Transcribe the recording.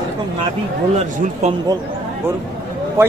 এরকম নাভি গোল আর ঝুল কম্বল গরু।